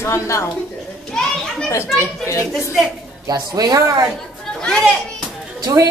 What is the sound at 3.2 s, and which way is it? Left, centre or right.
Speech, right.